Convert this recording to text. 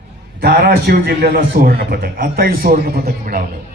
धाराशिव जिल्ह्याला सुवर्ण पदक, आताही सुवर्ण पदक मिळालं.